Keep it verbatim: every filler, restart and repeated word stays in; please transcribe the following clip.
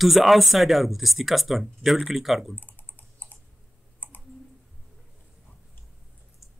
To the outside አድርጉት። እስቲ ቀስቷን double click አድርጉ።